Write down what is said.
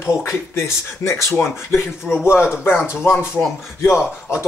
Kick this next one, looking for a word around to run from. Yeah, I